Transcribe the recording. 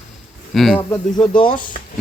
আপনার 210।